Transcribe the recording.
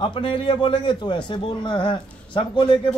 अपने लिए बोलेंगे तो ऐसे बोलना है, सबको लेके।